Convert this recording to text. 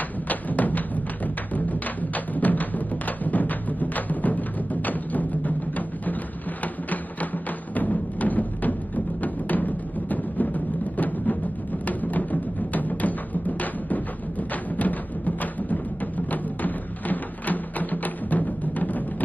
(no speech)